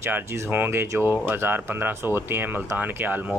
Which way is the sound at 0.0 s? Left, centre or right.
Right.